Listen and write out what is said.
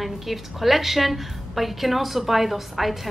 Gift collection, but you can also buy those items.